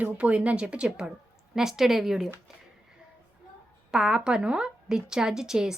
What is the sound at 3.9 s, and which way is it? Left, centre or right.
A woman's voice, centre.